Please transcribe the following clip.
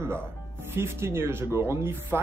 15 years ago, only 5